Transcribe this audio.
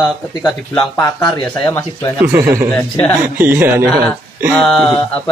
Ketika dibilang pakar ya saya masih banyak belajar. Iya nih Mas. Apa